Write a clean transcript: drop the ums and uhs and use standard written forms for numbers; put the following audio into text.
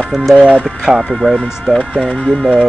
and they had the copyright and stuff, and you know,